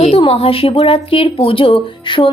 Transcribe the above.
মহাশিবরাত্রির পুজো।